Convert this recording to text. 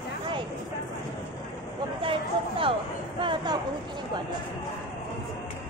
哎，我们在中道八道国父纪念馆的。